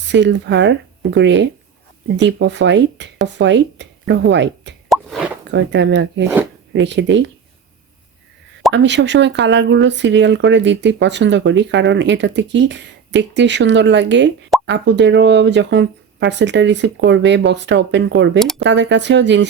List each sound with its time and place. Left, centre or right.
0.1 s speech: right
8.7 s speech: right